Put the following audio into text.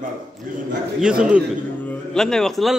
Youssou Ndour bi lan ngay wax lan?